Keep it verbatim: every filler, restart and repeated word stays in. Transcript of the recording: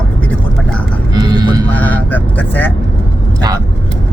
มีแต่คนมาด่ามีแต่คนมาแบบกระแสะ ครับ